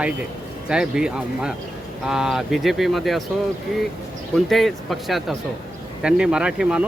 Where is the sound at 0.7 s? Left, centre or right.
Centre.